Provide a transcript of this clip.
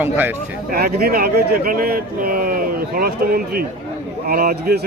সংখ্যা এসছে। একদিন আগে যেখানে স্বরাষ্ট্রমন্ত্রী আর আজকে।